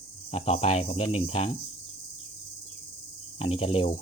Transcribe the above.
ต่อไปผมเลื่อนหนึ่งครั้ง อันนี้จะเร็ว